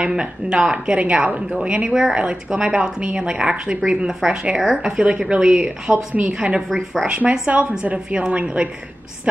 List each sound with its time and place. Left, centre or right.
0.0 s a woman's voice: centre
5.0 s a woman's voice: right